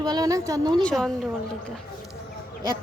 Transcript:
বলো না, চন্দ্রমল্লিকা। চন্দ্রমল্লিকা।